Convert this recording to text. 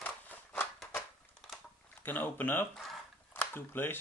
Can open up two places.